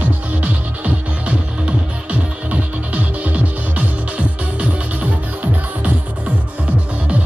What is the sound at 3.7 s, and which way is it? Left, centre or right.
Music, right.